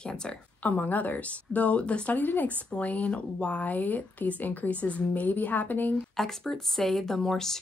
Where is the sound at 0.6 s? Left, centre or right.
Left.